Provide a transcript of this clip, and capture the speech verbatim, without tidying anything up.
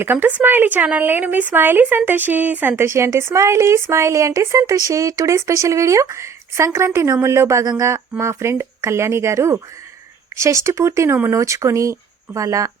Welcome to Smiley channel. నేను మీ smiley Santoshi. Santoshi అంటే smiley, smiley అంటే Santoshi. Today special video, Sankranti నోముల్లో భాగంగా మా ఫ్రెండ్ కళ్యాణి గారు షష్టి పూర్తి నోము నోచుకొని వాళ్ళ.